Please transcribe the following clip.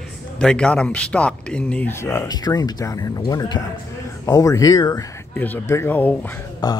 They got them stocked in these streams down here in the wintertime. Over here is a big old